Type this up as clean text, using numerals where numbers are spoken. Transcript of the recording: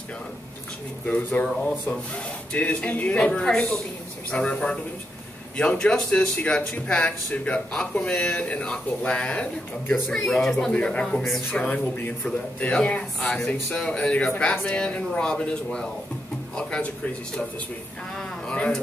Scott. Those are awesome. Disney And red Universe. particle beams or something. Red particle beams. Young Justice, you got two packs. So you've got Aquaman and Aqualad. I'm guessing Rob of the Aquaman Shrine will be in for that. Yes. Yep, I think so. And then you got Batman and Robin as well. All kinds of crazy stuff this week. Ah, All right.